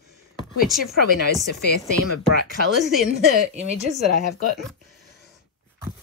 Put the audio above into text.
Which you've probably noticed a fair theme of bright colours in the images that I have gotten.